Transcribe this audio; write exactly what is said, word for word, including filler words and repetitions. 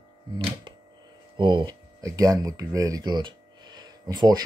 Nope. Oh, again would be really good. Unfortunately,